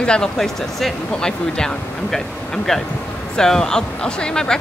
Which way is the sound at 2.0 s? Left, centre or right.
Centre.